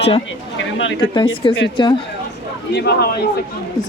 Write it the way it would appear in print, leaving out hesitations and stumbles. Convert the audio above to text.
Китайське взуття.